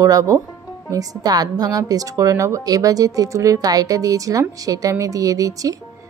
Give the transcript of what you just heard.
ঘোরাবো, মিক্সিতে আধ ভাঙা পেস্ট করে নেব। এবার যে তেঁতুলের কাইটা দিয়েছিলাম সেটা আমি দিয়ে দিচ্ছি।